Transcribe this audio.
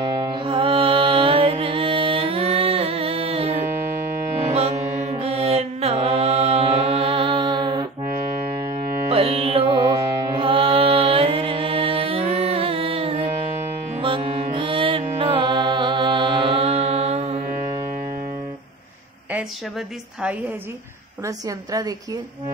हार मंगना, पल्लो हार मंगना। इस शब्द की स्थाई है जी। हुण असी अंतरा देखिए।